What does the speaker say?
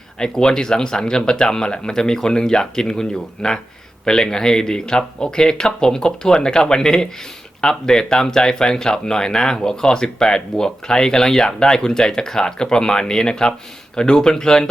ไอ้ก๊วนที่สังสรรค์กันประจำมาแหละมันจะมีคนหนึงอยากกินคุณอยู่นะ ไปเล่นกันให้ดีครับ โอเคครับผมครบถ้วนนะครับวันนี้ อัปเดตตามใจแฟนคลับหน่อยนะ หัวข้อ 18 บวก ใครกำลังอยากได้คุณใจจะขาดก็ประมาณนี้นะครับ ก็ดูเพลินๆ